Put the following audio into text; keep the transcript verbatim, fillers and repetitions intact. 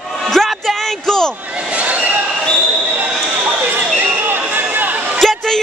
Grab the ankle. Get to